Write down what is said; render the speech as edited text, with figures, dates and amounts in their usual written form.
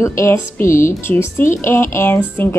USB to CNN single.